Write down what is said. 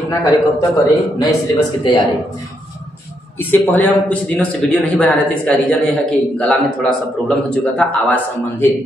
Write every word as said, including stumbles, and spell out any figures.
कितना करे, कब तक करे नए सिलेबस की तैयारी। इससे पहले हम कुछ दिनों से वीडियो नहीं बना रहे थे। इसका रीजन ये है कि गला में थोड़ा सा प्रॉब्लम हो चुका था, आवाज़ संबंधित।